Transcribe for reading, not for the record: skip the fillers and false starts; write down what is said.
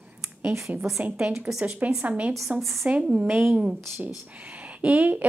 Enfim, você entende que os seus pensamentos são sementes. E eu